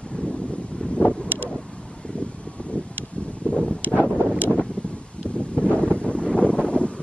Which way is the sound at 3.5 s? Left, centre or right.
Left.